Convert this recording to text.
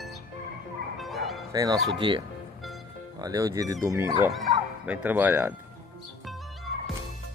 Esse aí é nosso dia. Valeu o dia de domingo, ó. Bem trabalhado.